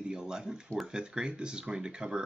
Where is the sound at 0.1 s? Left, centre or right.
Centre.